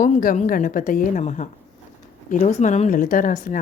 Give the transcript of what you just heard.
ఓం గం గణపతయే నమః. ఈరోజు మనం లలితా.